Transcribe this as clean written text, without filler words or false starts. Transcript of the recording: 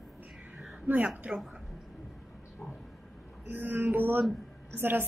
Ну як трохи. Було зараз.